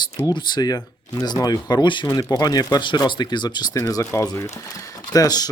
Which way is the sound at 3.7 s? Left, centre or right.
Left.